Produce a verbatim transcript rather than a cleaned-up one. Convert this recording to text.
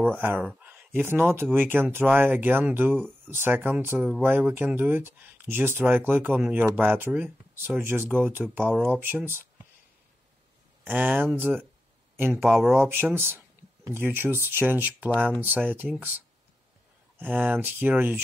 Error. If not, we can try again. Do second way we can do it. Just right click on your battery. So just go to power options, and in power options you choose change plan settings, and here you